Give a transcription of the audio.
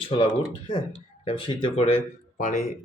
ছোলা বুট, হ্যাঁ, আমি সিদ্ধ করে পানি।